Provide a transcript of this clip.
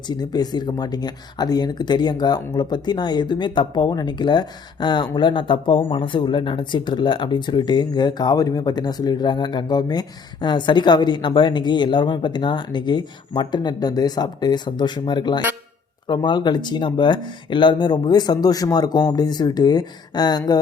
பேசியிருக்க மாட்டீங்க. அது எனக்கு தெரியுங்க. உங்களை பற்றி நான் எதுவுமே தப்பாகவும் நினைக்கல, உங்களை நான் தப்பாகவும் மனசு உள்ள நினச்சிட்டு இல்லை அப்படின்னு சொல்லிட்டு இங்கே காவேரியுமே பார்த்தீங்கன்னா சொல்லிடுறாங்க. கங்காவுமே சரி காவேரி, நம்ம இன்றைக்கி எல்லாருமே பார்த்தீங்கன்னா இன்றைக்கி மட்டன் எடுத்து வந்து சாப்பிட்டு சந்தோஷமாக இருக்கலாம், ரொம்ப நாள் கழித்து நம்ம எல்லாருமே ரொம்பவே சந்தோஷமாக இருக்கும் அப்படின்னு சொல்லிட்டு அங்கே.